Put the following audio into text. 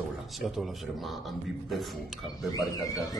La. Siga t'o la. Vraiment, an bi bɛɛ fo ka bɛɛ barika da.